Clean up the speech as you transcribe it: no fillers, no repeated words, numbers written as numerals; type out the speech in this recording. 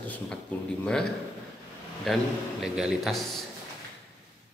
145 dan legalitas.